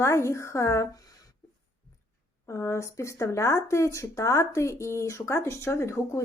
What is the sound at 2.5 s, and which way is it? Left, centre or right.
Speech, left.